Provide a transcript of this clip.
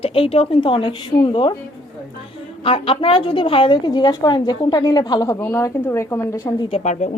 এইটাও কিন্তু অনেক সুন্দর। আর আপনারা যদি ভাইয়াদেরকে জিজ্ঞাসা করেন যে কোনটা নিলে ভালো হবে, ওনারা কিন্তু রেকমেন্ডেশন দিতে পারবে।